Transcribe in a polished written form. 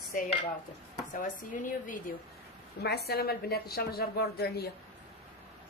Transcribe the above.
Say about it. So I see you in new video. ومع السلامة البنات، ان شاء الله جربوا وردوا عليا.